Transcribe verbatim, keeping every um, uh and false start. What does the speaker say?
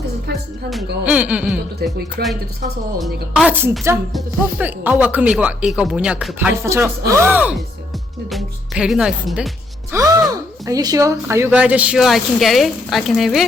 에서 팔 수- 파는 거 응, 응, 응. 이것도 되고 이 grind도 사서 언니가 아, 진짜? 응, 해도 Perfect. 되고. 아, 와, 그럼 이거 이거 뭐냐, 그 바리스타처럼. 어, 어, 있어요. 근데 너무 Very nice인데? Are you sure? Are you guys sure I can get it? I can have it?